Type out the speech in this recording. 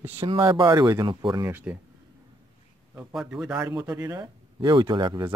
Și naiba are, uite, nu pornește. Poate, uite, are motorină? Ia uite-o leacă, vezi.